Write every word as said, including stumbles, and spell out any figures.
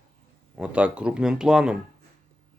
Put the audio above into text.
Отак, крупним планом.